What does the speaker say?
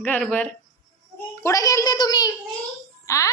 घरभर. कुठं गेलते तुम्ही? आ?